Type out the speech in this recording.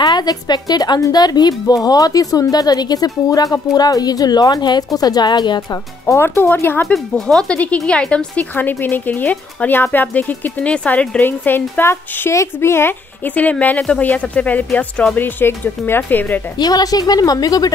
As expected अंदर भी बहुत ही सुंदर तरीके से पूरा का पूरा ये जो लॉन है इसको सजाया गया था। और तो और यहाँ पे बहुत तरीके की आइटम्स थी खाने पीने के लिए। और यहाँ पे आप देखिए कितने सारे ड्रिंक्स हैं, in fact shakes भी हैं। इसीलिए मैंने तो भैया सबसे पहले पिया स्ट्रॉबेरी शेक, जो कि मेरा फेवरेट है। ये वाला शेक मैंने मम्मी को भी